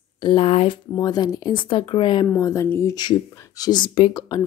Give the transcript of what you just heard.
Live more than Instagram, more than YouTube. She's big on